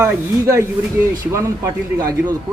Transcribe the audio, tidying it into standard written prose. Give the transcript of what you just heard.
ಈಗ ಇವರಿಗೆ ಶಿವಾನಂದ ಪಾಟೀಲ್ರಿಗೆ ಆಗಿರೋದು ಕೂಡ.